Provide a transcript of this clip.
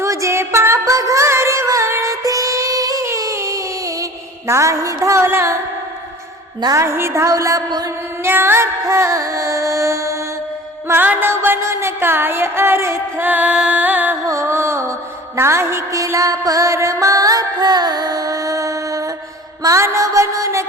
तुझे पाप घर वळते. नाही धावला, नाही धावला पुण्यार्थ, मानव बनून काय अर्थ हो. नाही केला परमार्थ, मानव बनून.